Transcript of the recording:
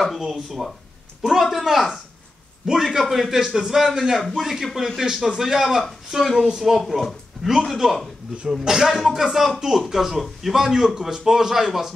Було голосувати. Проти нас! Будь-яке політичне звернення, будь-яка політична заява, все, він голосував проти. Люди добрі. Я йому казав тут, кажу: Іван Юркович, поважаю вас.